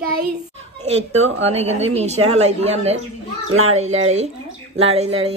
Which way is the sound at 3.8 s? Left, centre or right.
Right.